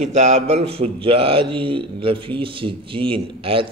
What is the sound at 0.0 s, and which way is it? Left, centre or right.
Speech, right.